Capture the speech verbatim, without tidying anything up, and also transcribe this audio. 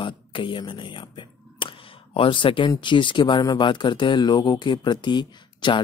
बात कही है मैंने यहाँ पे। और सेकंड चीज़ के बारे में बात करते हैं, लोगों के प्रति चार्ज।